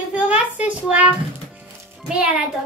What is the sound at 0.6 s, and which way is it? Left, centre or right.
A child's voice, right.